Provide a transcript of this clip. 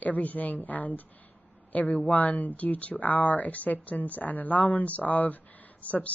everything and everyone due to our acceptance and allowance of